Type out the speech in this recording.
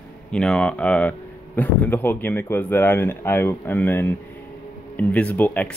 You know, the whole gimmick was that I'm an invisible X.